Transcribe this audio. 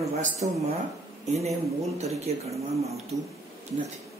વાસ્તવમાં એને મોલ તરીકે ગણવામાં આવતું નથી.